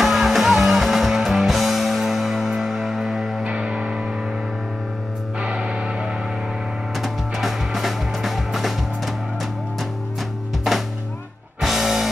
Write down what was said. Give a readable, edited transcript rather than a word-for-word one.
(no speech)